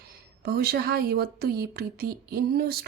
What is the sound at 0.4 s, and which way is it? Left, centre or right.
Speech, right.